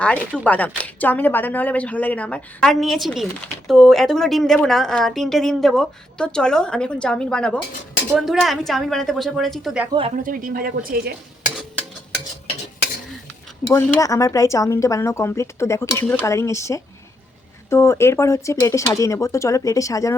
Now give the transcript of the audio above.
আর একটু বাদাম। চাউমিনে বাদাম না হলে বেশ ভালো লাগে না আমার। আর নিয়েছি ডিম। তো এতগুলো ডিম দেবো না, তিনটে ডিম দেবো। তো চলো আমি এখন চাউমিন বানাবো। বন্ধুরা, আমি চাউমিন বানাতে বসে পড়েছি। তো দেখো এখন হচ্ছে আমি ডিম ভাজা করছি, এই যে। বন্ধুরা, আমার প্রায় চাউমিনটা বানানো কমপ্লিট। তো দেখো কি সুন্দর কালারিং এসছে। তো এরপর হচ্ছে প্লেটে সাজিয়ে নেবো। তো চলো প্লেটে সাজানো।